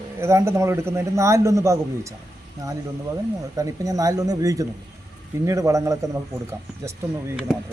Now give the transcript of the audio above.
ഏതാണ്ട് നമ്മൾ എടുക്കുന്നതിന്റെ നാലിലൊന്ന് ഭാഗം ഉപയോഗിച്ചാൽ മതി. നാലിലൊന്ന് ഭാഗം, കാരണം ഇപ്പം ഞാൻ നാലിലൊന്നേ ഉപയോഗിക്കുന്നുള്ളൂ. പിന്നീട് വളങ്ങളൊക്കെ നമുക്ക് കൊടുക്കാം. ജസ്റ്റ് ഒന്ന് ഉപയോഗിക്കുന്ന മാത്രമേ.